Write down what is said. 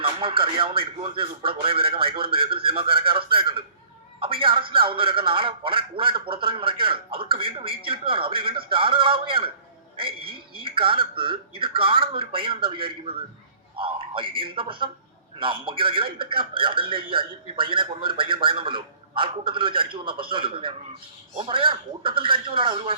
നമ്മൾക്കറിയാവുന്ന influencers ഉൾപ്പെടെ കുറെ പേരൊക്കെ മയക്കുമരുന്ന് കേസിൽ സിനിമാക്കാരൊക്കെ അറസ്റ്റിലായിട്ടുണ്ട്. അപ്പൊ ഈ അറസ്റ്റിലാവുന്നവരൊക്കെ നാളെ വളരെ കൂളായിട്ട് പുറത്തിറങ്ങി നടക്കുകയാണ്. അവർക്ക് വീണ്ടും റീച്ച് കിട്ടുകയാണ്, അവർ വീണ്ടും സ്റ്റാറുകളാവുകയാണ്. ഈ കാലത്ത് ഇത് കാണുന്ന ഒരു പയ്യൻ എന്താ വിചാരിക്കുന്നത്? ആ, ഇനി എന്താ പ്രശ്നം നമുക്കിതൊക്കെ ഇതൊക്കെ അതല്ലേ. ഈ പയ്യനെ കൊന്ന ഒരു പയ്യൻ പറയുന്നുണ്ടല്ലോ, ആൾക്കൂട്ടത്തിൽ വെച്ച് അടിച്ചു കൊന്ന പ്രശ്നമില്ലെന്ന്. ഓൻ പറയാ, കൂട്ടത്തിൽ അടിച്ചു കൊന്നാണ് ഒരു.